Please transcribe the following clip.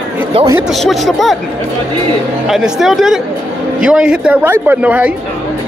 Don't hit the switch the button. Yes, I did. And it still did it? You ain't hit that right button though, have you?